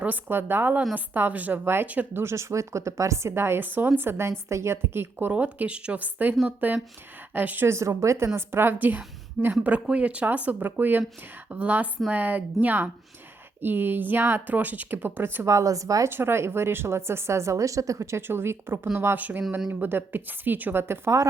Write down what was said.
Розкладала, настав вже вечір, дуже швидко тепер сідає сонце, день стає такий короткий, що встигнути щось зробити насправді бракує часу, бракує, власне, дня. І я трошечки попрацювала з вечора і вирішила це все залишити, хоча чоловік пропонував, що він мені буде підсвічувати фарами.